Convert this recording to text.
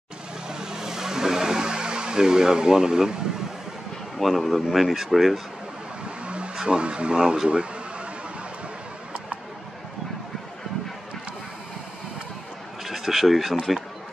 Here we have one of them, one of the many sprayers. This one's miles away. Just to show you something.